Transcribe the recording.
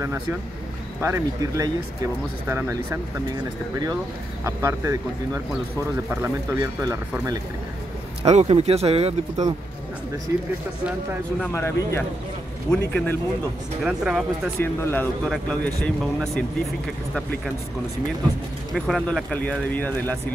La Nación para emitir leyes que vamos a estar analizando también en este periodo, aparte de continuar con los foros de Parlamento Abierto de la Reforma Eléctrica. ¿Algo que me quieras agregar, diputado? Decir que esta planta es una maravilla, única en el mundo. Gran trabajo está haciendo la doctora Claudia Sheinbaum, una científica que está aplicando sus conocimientos, mejorando la calidad de vida de las y